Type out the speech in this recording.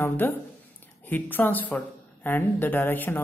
Of the heat transfer and the direction.